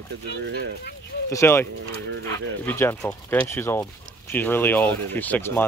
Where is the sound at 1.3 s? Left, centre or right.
Centre.